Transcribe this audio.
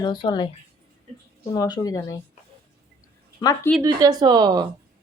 চলে, কোনো অসুবিধা নেই। মা কি দুইতেছ?